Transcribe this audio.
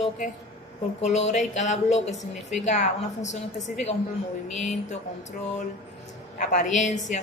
Bloques por colores y cada bloque significa una función específica, por ejemplo, movimiento, control, apariencia.